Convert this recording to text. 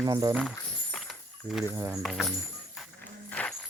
Nonda nɔ. Video nda.